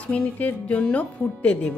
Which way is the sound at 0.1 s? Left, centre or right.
Left.